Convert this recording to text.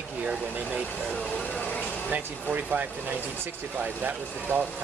Year when they made 1945 to 1965. That was the bulk.